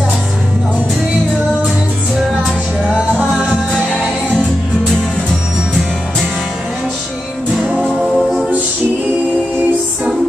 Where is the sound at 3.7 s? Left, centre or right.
Centre.